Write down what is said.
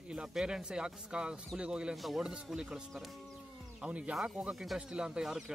ಇಲ್ಲ ಪೇರೆಂಟ್ಸ್ ಯಾಕೆ ಸ್ಕೂಲಿಗೆ ಹೋಗಿಲ್ಲ ಅಂತ ಹೊಡೆದು ಸ್ಕೂಲಿಗೆ ಕಳಿಸ್ತಾರೆ. ಅವ್ನಿಗೆ ಯಾಕೆ ಹೋಗೋಕೆ ಇಂಟ್ರೆಸ್ಟ್ ಇಲ್ಲ ಅಂತ ಯಾರು.